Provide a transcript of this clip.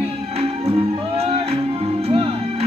3, 4, 1.